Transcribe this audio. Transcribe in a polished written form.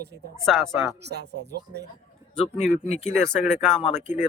सहा सहा. सहा सहा. झोप नाही. जुपणी बिपणी क्लिअर, सगळे कामाला क्लिअर.